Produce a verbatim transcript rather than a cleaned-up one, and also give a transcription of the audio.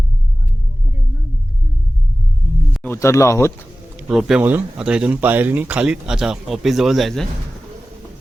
उतरलो आहोत रोपवेमधून. आता इथून पायरीनी खाली, अच्छा, ऑफिसजवळ जायचं आहे.